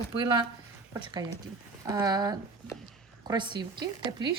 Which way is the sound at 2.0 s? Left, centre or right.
Centre.